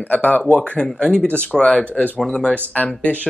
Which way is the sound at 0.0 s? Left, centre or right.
Left.